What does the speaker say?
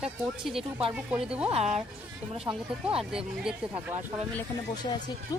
করছি, যেটুকু পারবো করে দেবো। আর তোমরা সঙ্গে থেকো আর দেখতে থাকো। আর সবাই মিলে এখানে বসে আছি একটু।